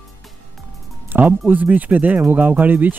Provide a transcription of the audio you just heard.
हम उस बीच पे थे, वो गावखाड़ी बीच।